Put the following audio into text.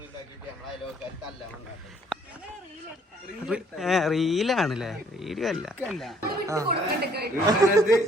റീലാണല്ലേ, video അല്ല.